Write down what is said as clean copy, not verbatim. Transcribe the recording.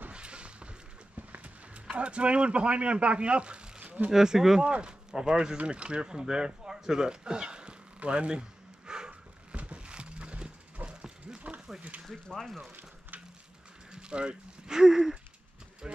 To anyone behind me, I'm backing up. Yes, you go. Alvaro's just gonna clear from there to the landing. This looks like a sick line though. Alright.